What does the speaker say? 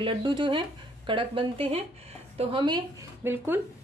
लड्डू जो है कड़क बनते हैं, तो हमें बिल्कुल।